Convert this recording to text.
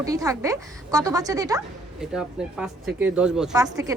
থাকবে। কত বাচ্চাদের এটা? এটা আপনার 5 থেকে 10 বছর। 5 থেকে।